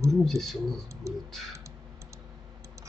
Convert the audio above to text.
Здесь у нас будет.